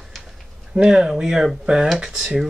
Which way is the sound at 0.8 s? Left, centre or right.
Centre.